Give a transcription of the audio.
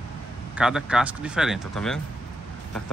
Cada casco diferente, ó, tá vendo?